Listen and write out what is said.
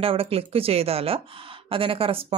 അവിടെ ക്ലിക്ക് ചെയ്താൽ അതിനെ കറസ്പോണ്ടിങ്.